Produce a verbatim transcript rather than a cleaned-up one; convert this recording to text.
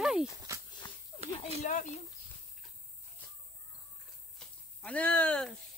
Ay. I love you. ¡Vámonos!